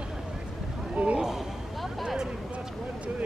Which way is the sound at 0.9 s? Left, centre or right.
Right.